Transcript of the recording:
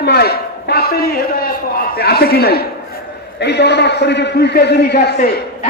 নাই, বাতেনি হেদায়েত আছে, আছে কি নাই? এই দরবার শরীফে দুইটা জিনিস আছে।